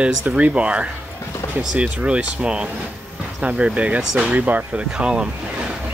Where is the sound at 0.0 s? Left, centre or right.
Right.